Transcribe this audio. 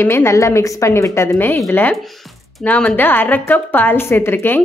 நல்லா மிக்ஸ் பண்ணி விட்டதுமே இதில் நான் வந்து 1/2 கப் பால் சேர்த்துருக்கேன்.